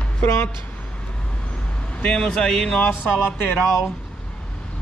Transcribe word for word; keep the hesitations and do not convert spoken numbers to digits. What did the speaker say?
Pronto. Temos aí nossa lateral.